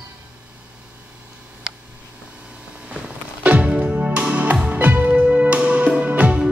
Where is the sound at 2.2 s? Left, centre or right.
Right.